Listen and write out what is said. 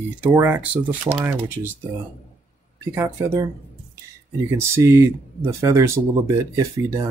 Thorax of the fly, which is the peacock feather. And you can see the feather's a little bit iffy down.